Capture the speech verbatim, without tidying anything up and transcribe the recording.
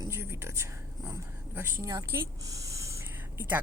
Będzie widać. Mam dwa siniaki. I tak.